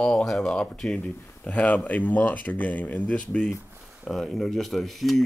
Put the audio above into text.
All have an opportunity to have a monster game, and this be, just a huge.